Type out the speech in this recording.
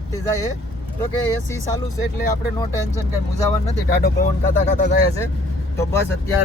જાય તો કે એસી ચાલુ છે એટલે આપણે નો ટેન્શન, કઈ મુઝાવાનું નથી. ટાઢો પવન ખાતા ખાતા જાય છે. તો બસ અત્યારે.